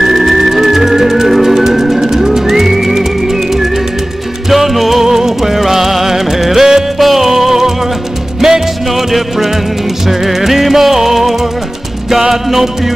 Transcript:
Don't know where I'm headed for. Makes no difference anymore. Got no future.